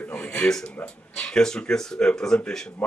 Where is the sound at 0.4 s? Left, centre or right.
Centre.